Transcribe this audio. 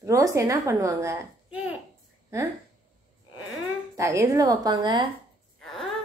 Rose என்ன பண்ணுவாங்க? ஆ, எதில் வைப்பாங்க?